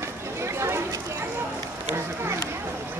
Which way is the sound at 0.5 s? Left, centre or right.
Right.